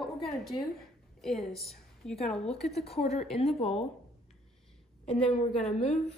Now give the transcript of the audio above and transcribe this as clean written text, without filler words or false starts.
What we're going to do is you're going to look at the quarter in the bowl, and then we're going to move